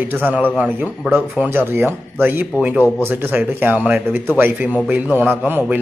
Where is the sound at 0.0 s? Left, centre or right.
Right.